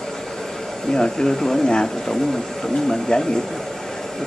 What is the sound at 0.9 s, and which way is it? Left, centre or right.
Speech, centre.